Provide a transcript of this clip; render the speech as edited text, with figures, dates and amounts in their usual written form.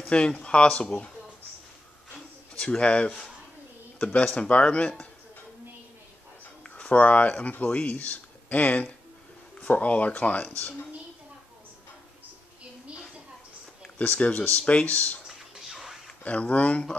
Everything possible to have the best environment for our employees and for all our clients. This gives us space and room.